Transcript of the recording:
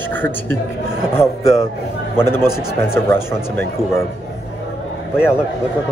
Critique of the one of the most expensive restaurants in Vancouver. But yeah, look.